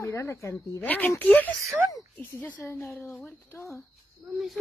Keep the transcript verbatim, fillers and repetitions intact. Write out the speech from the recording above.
Mirá la cantidad. La cantidad que son. Y si ya se deben haber dado vuelta todo. Mami,